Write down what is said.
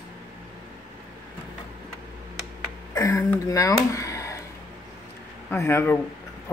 And now I have a